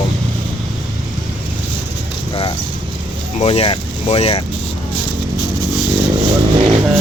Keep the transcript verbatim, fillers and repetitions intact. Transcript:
ก็ บ่ยากบ่ยาก สวัสดี